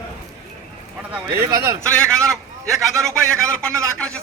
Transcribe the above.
1000. चला, 1000, 1000 रुपये, 1050, 1100.